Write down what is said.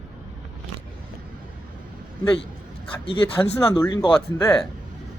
근데 이게 단순한 논리인 것 같은데.